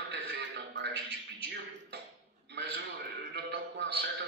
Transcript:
Ter feito a parte de pedido, mas eu ainda estava com uma certa